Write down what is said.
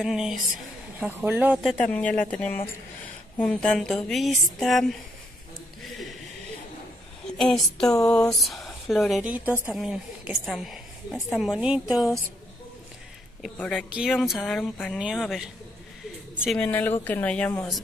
Es ajolote, también ya la tenemos un tanto vista. Estos floreritos también que están bonitos. Y por aquí vamos a dar un paneo a ver si ven algo que no hayamos